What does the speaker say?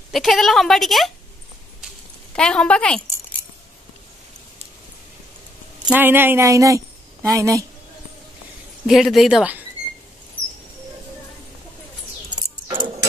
ଦେଖେଇଦେଲ ହମ୍ବା ଟିକେ। କାଇଁ ହମ୍ବା କାଇଁ? ନାଇଁ ନାଇଁ ନାଇଁ ନାଇଁ ନାଇଁ ନାଇଁ, ଗେଟ୍ ଦେଇଦବା।